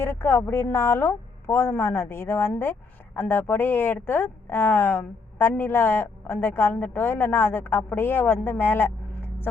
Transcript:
இருக்குது அப்படின்னாலும் போதுமானது. இதை வந்து அந்த பொடியை எடுத்து தண்ணியில் வந்து கலந்துட்டோ இல்லைன்னா அது அப்படியே வந்து மேலே.